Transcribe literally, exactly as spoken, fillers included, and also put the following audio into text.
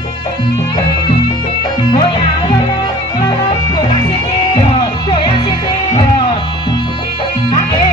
Goyang lolo lolo, buka sini, goyang sini. A.